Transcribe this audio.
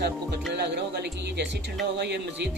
आपको पतला लग रहा होगा, लेकिन ये जैसे ही ठंडा होगा ये मज़ीद।